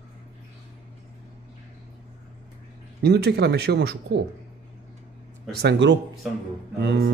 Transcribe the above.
E no dia que ela mexeu, machucou? Sangrou? Sangrou.